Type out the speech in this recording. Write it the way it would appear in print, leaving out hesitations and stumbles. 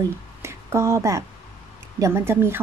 ก็แบบ เดี๋ยวมันจะมี